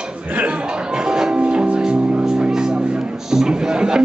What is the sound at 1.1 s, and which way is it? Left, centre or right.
Music, centre.